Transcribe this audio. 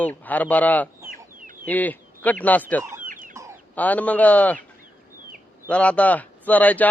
हरभरा हे कठीण असतात. आणि मग जरा आता चरायच्या.